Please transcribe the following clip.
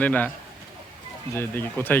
না যে এদিকে কোথায়।